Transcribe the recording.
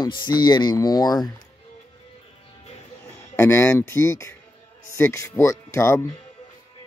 See anymore. An antique 6-foot tub.